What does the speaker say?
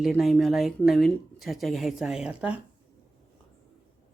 नाही, मला एक नवीन छाचा घ्यायचा आहे आता.